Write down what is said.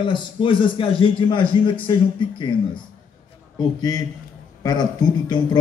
Aquelas coisas que a gente imagina que sejam pequenas, porque para tudo tem um